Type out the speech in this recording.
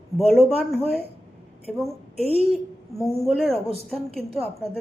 বলবান হয়ে, এবং এই মঙ্গলের অবস্থান কিন্তু আপনাদের।